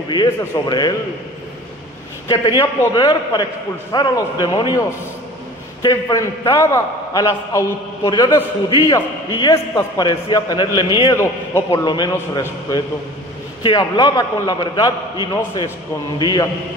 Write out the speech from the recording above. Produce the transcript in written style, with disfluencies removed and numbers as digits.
Estuviese sobre él, que tenía poder para expulsar a los demonios, que enfrentaba a las autoridades judías y éstas parecía tenerle miedo o por lo menos respeto, que hablaba con la verdad y no se escondía.